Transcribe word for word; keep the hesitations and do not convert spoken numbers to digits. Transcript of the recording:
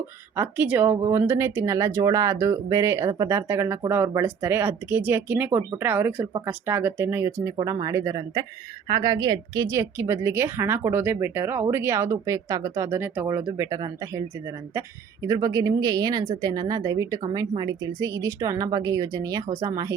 ಅಕ್ಕಿ ಜೋ ಒಂದನ್ನೇ ತಿನ್ನಲ್ಲ, ಜೋಳ ಅದು ಬೇರೆ ಪದಾರ್ಥಗಳನ್ನ ಕೂಡ ಅವ್ರು ಬಳಸ್ತಾರೆ. ಹತ್ತು ಕೆ ಜಿ ಅಕ್ಕಿನೇ ಕೊಟ್ಬಿಟ್ರೆ ಅವ್ರಿಗೆ ಸ್ವಲ್ಪ ಕಷ್ಟ ಆಗುತ್ತೆ ಅನ್ನೋ ಯೋಚನೆ ಕೂಡ ಮಾಡಿದಾರಂತೆ. ಹಾಗಾಗಿ ಹತ್ತು ಕೆ ಜಿ ಅಕ್ಕಿ ಬದಲಿಗೆ ಹಣ ಕೊಡೋದೇ ಬೆಟರು, ಅವರಿಗೆ ಯಾವುದು ಉಪಯುಕ್ತ ಆಗುತ್ತೋ ಅದನ್ನೇ ತೊಗೊಳ್ಳೋದು ಬೆಟರ್ ಅಂತ ಹೇಳ್ತಿದ್ದಾರಂತೆ. ಇದ್ರ ಬಗ್ಗೆ ನಿಮಗೆ ಏನು ಅನಿಸುತ್ತೆ ಅನ್ನೋದನ್ನ ದಯವಿಟ್ಟು ಕಮೆಂಟ್ ಮಾಡಿ ತಿಳಿಸಿ. ಇದಿಷ್ಟು ಅನ್ನಭಾಗ್ಯ ಯೋಜನೆಯ ಹೊಸ ಮಾಹಿತಿ.